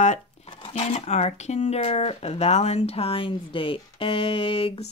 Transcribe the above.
In our Kinder Valentine's Day eggs.